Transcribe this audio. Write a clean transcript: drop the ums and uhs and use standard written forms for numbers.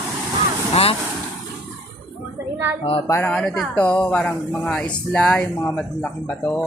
Ha? Sa ilalim. Oh, parang ano dito, parang mga isla, yung mga malaking bato.